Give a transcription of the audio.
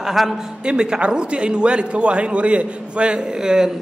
Ahaan imika carruurtii aynu waalidka u ahayn, wariye.